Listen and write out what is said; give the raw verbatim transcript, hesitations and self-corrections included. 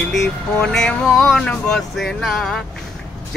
টেলিফোনে মন বসে না।